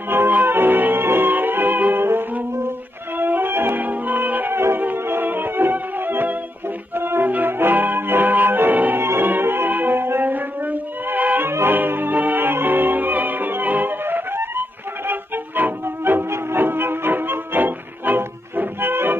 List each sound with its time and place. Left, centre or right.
0.1 s music: right
4.6 s music: right